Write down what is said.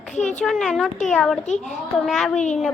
છો ને નહોતી આવડતી, તો મેં આવી રીતે.